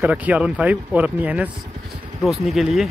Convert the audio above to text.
कर रखी है R15 और अपनी NS रोशनी के लिए।